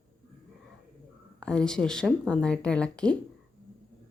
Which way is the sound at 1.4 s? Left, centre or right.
Centre.